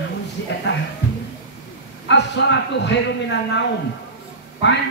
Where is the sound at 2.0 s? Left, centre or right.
Left.